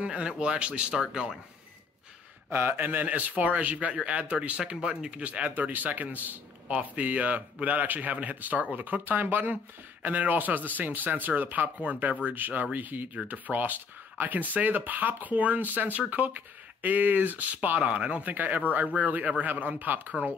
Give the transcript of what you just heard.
And it will actually start going. And then as far as you've got your add 30-second button, you can just add 30 seconds off the, without actually having to hit the start or the cook time button. And then it also has the same sensor, the popcorn beverage reheat, your defrost. I can say the popcorn sensor cook is spot on. I don't think I rarely ever have an unpopped kernel.